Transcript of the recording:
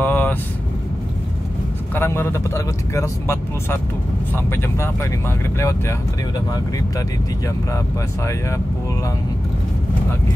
Bos. Sekarang baru dapat argo 341. Sampai jam berapa ini? Maghrib lewat ya. Tadi udah maghrib, tadi di jam berapa saya pulang lagi?